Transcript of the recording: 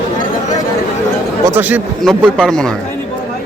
85-90 পার মনে হয়।